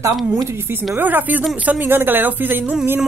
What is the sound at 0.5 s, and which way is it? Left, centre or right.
Speech, right.